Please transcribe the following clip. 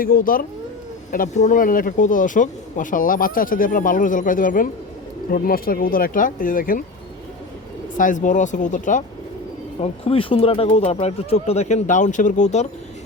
কবুতর, এটা পুরোনো লাইনের একটা কবুতর দর্শক, মাশাআল্লাহ। বাচ্চা বাচ্চা দিয়ে আপনারা ভালো রেজাল্ট করতে পারবেন। রোড মাস্টার কবুতর একটা, এই যে দেখেন সাইজ বড় আছে কবুতরটা এবং খুবই সুন্দর একটা কবুতর। আপনারা একটু চোখটা দেখেন, ডাউন শেপের কবুতর।